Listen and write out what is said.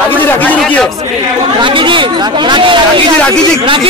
राखी जी, राखी जी, रुकिए। राखी जी, राखी जी, राखी जी। राखी।